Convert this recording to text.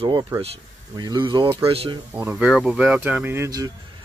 Oil pressure. When you lose oil pressure on a variable valve timing engine,